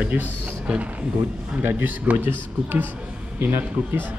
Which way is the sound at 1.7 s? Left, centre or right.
Right.